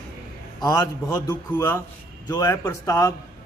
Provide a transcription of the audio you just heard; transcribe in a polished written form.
आज बहुत दुख हुआ जो है प्रस्ताव।